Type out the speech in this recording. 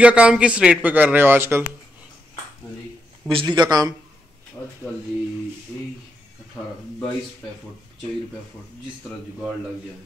का काम किस रेट पे कर रहे हो आजकल? हाँ जी। बिजली का काम? आजकल जी यही 18-22 रुपये फुट, 24 रुपये फुट, जिस तरह जुगाड़ लग जाए।